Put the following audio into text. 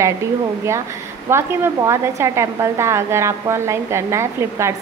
Ready हो गया। वाकई में बहुत अच्छा टेम्पल था। अगर आपको ऑनलाइन करना है फ्लिपकार्ट।